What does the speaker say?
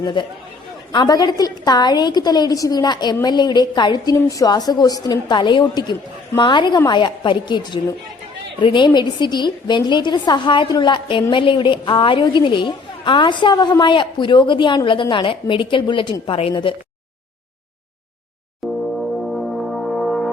അപകടത്തിൽ താഴേക്ക് തലയിടിച്ചു വീണ MLAയുടെ കഴുത്തിനും ശ്വാസകോശത്തിനും തലയോട്ടിക്കും മാരകമായ പരിക്കേറ്റിരുന്നു. റിനെ മെഡിസിറ്റിയിൽ വെന്റിലേറ്റർ സഹായത്തിലുള്ള MLAയുടെ ആരോഗ്യനിലയിൽ ആശാവഹമായ പുരോഗതിയാണുള്ളതെന്നാണ് മെഡിക്കൽ ബുള്ളറ്റിൻ പറയുന്നത്.